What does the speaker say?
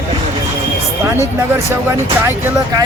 स्थानिक नगरसेवकांनी काय केलं, काय?